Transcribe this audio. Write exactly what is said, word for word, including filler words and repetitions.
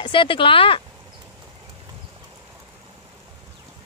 சேர்த்துக்கலாம்.